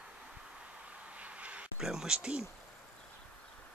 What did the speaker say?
Blij moa stil.